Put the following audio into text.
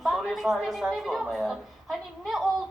Soruyu Ben demek istediğim sadece sen ne biliyor musun? sorma yani. Hani ne oldu?